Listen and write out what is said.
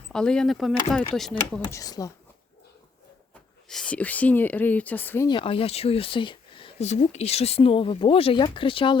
Але я не пам'ятаю точно якого числа. В сіні риються свині, а я чую цей звук і щось нове. Боже, як кричали.